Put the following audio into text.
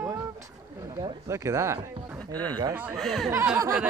Look at that. How you doing, guys?